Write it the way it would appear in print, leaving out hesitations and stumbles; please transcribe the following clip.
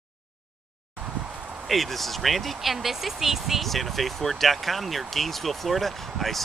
Hey, this is Randy. And this is Cece. SantaFeFord.com near Gainesville, Florida. I